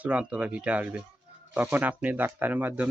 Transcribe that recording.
চূড়ান্তভাবে হিটে আসবে। তখন আপনি ডাক্তারের মাধ্যমে।